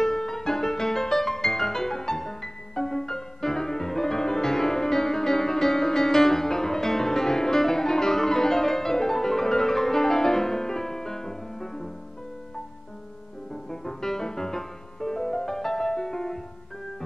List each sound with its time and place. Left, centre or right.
0.0 s music: centre
13.7 s music: centre